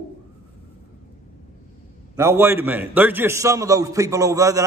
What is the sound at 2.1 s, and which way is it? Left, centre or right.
A man's voice, centre.